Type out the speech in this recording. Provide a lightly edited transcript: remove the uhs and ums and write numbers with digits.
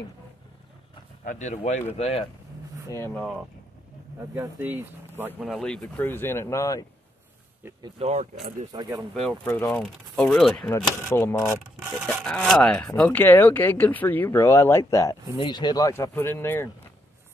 I did away with that, and I've got these, like when I leave the cruise in at night, it's dark, I got them Velcroed on. Oh, really? And I just pull them off. Ah, okay, good for you, bro. I like that. And these headlights I put in there,